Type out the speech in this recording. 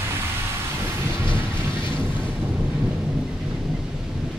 (no speech)